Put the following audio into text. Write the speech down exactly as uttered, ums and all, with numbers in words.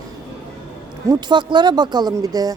Mutfaklara bakalım bir de.